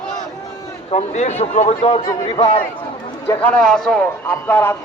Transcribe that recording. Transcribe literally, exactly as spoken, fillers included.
সন্দীপ শুক্লবৈদ্য ডুংরিপার যেখানে আসো আপনার।